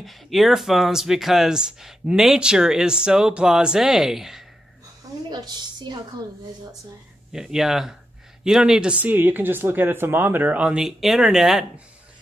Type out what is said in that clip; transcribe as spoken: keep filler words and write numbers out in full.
Earphones because nature is so blasé. I'm gonna go see how cold it is outside. Yeah, yeah. You don't need to see. You can just look at a thermometer on the internet.